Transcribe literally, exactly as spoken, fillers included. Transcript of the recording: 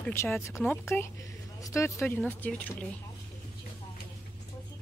Включается кнопкой. Стоит сто девяносто девять рублей.